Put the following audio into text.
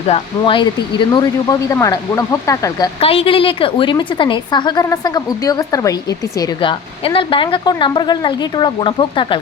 3200 രൂപ വീതമാണ് ഗുണഭോക്താക്കൾക്ക് കൈകളിലേക്ക് ഒരുമിച്ച് തന്നെ സഹകരണ സംഘം ഉദ്യോഗസ്ഥർ വഴി എത്തിച്ചേരുക. എന്നാൽ ബാങ്ക് അക്കൗണ്ട് നമ്പറുകൾ നൽകിയിട്ടുള്ള ഗുണഭോക്താക്കൾ